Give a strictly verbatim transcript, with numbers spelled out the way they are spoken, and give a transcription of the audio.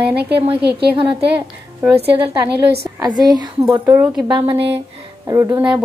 এনেকৈ মই খিৰিকী এখনতে ৰছী এডাল টানি লৈছোঁ। আজি বতৰো কিবা মানে ৰ'দো নাই।